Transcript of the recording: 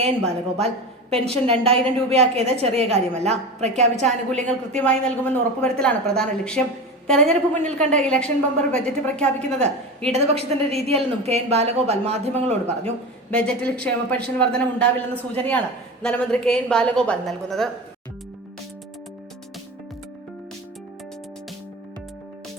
N Balagopal. Pension 2000 രൂപയാക്കിയത് ചെറിയ കാര്യമല്ല. പ്രഖ്യാപിച്ച ആനുകൂല്യങ്ങൾ കൃത്യമായി നൽകുമെന്ന് ഉറപ്പുവരുത്തലാണ് പ്രധാന ലക്ഷ്യം. തെരഞ്ഞെടുപ്പ് മുന്നിൽ കണ്ട് election bumper budget പ്രഖ്യാപിക്കുന്നത് ഇടതുപക്ഷത്തിന്റെ രീതിയല്ലെന്നും കെ.എൻ. ബാലഗോപാൽ മാധ്യമങ്ങളോട് പറഞ്ഞു. ബജറ്റിൽ ക്ഷേമ പെൻഷൻ വർധന ഉണ്ടാവില്ലെന്ന സൂചനയാണ് ധനമന്ത്രി കെ.എൻ. ബാലഗോപാൽ നൽകുന്നത്.